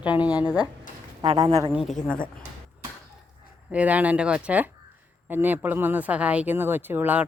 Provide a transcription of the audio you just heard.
ഞാനിത് നടാനിറങ്ങിയിരിക്കുന്നത്. ഇതാണ് എന്റെ കൊച്ച്, എന്നെ എപ്പോഴും വന്ന് സഹായിക്കുന്ന കൊച്ചു.